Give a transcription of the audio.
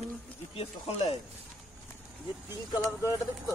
GPS কখন লেয়? যে পিঙ্ক কালার গাড়িটা দেখছো তো?